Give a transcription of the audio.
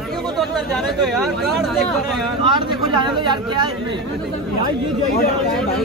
को तो अंदर जाने दो यार, कार्ड देखो ना यार, कार्ड देखो, जाने दो यार, क्या है यार ये।